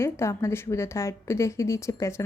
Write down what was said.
তো আপনাদের সুবিধার্থে একটু দেখিয়ে দিচ্ছি পেঁচানো।